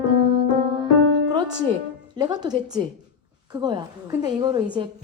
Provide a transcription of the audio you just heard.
그렇지. 레가토 됐지? 그거야. 근데 이거를 이제